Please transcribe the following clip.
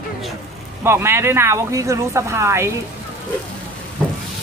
บอกแม่ด้วยนะว่าพี่คือลูกสะใภ้